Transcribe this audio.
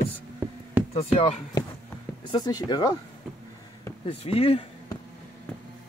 Das ist ja... Ist das nicht irre? Das ist wie...